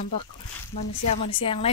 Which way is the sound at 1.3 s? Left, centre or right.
Centre.